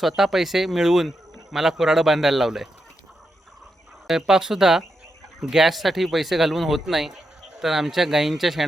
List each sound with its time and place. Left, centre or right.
0.0 s speech: centre
4.0 s speech: centre